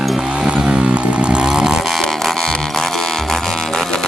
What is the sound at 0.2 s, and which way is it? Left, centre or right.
Chainsaw, centre.